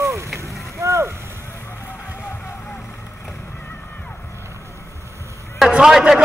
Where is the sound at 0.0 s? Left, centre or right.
Right.